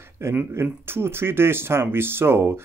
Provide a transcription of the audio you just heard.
And in 2-3 days' time, we saw